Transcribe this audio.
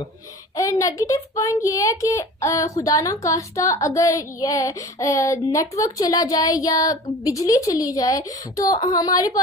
Negative point ये है कि खुदा ना खास्ता अगर नेटवर्क चला जाए या बिजली चली जाए तो हमारे पास।